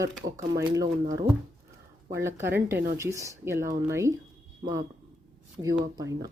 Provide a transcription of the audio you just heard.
ఒక మైండ్లో ఉన్నారో వాళ్ళ కరెంట్ ఎనర్జీస్ ఎలా ఉన్నాయి మా వ్యూవర్ పైన.